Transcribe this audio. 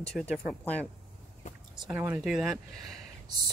Into a different plant. So I don't want to do that.